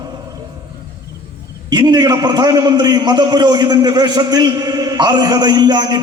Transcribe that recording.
ഇന്ത്യയുടെ പ്രധാനമന്ത്രി മതപുരോഹിതന്റെ വേഷത്തിൽ അർഹതയില്ലാഞ്ഞിട്ട്.